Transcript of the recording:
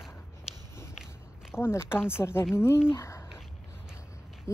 Con el cáncer de mi niña.